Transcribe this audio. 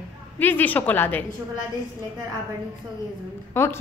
Wie ist die Schokolade? Die Schokolade ist lecker, aber nicht so gesund.